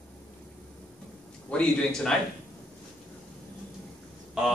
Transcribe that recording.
What are you doing tonight?